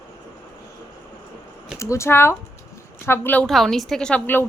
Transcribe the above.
গুছাও, সবগুলো উঠাও নিচ থেকে, সবগুলো।